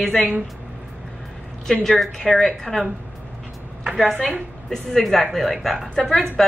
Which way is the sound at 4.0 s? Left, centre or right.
Centre.